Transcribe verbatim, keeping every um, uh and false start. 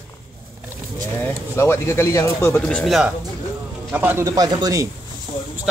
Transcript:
Eh, selawat tiga kali jangan lupa, lepas tu bismillah. Nampak tu depan siapa ni?